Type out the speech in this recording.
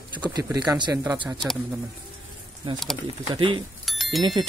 Cukup diberikan sentrat saja teman-teman. Nah seperti itu. Jadi ini video.